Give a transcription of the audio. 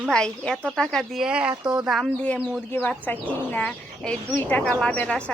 ভাই, এত টাকা দিয়ে এত দাম দিয়ে মুরগি বাচ্চা কিনা এই 2 টাকা লাভের আশা।